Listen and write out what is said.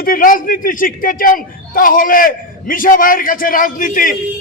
যদি রাজনীতি শিখতে চান তাহলে মিশা ভাইয়ের কাছে রাজনীতি।